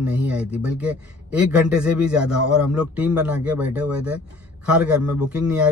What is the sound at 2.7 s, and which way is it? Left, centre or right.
Speech, centre.